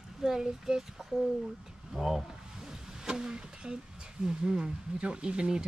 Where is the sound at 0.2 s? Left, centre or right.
Centre.